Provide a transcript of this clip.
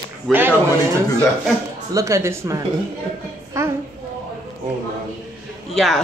We don't have money to do that. Look at this man. Hi. Oh, man. Yeah.